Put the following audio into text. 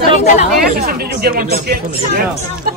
Did you get one cupcake? Yeah.